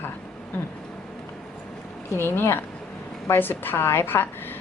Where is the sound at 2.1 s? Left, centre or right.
Left.